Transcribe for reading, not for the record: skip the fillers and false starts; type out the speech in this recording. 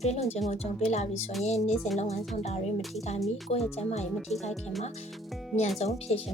သွေးလွန်ခြင်းကိုကြုံတွေ့လာပြီဆိုရင်နေ့စဉ်လုပ်ငန်းဆောင်တာတွေမထိခိုက်မီကိုယ့်ရဲ့ကျန်းမာရေးမထိခိုက်ခင်မှာအမြန်ဆုံးဖြေရှင်း။